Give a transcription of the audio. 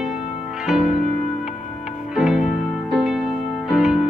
(no speech)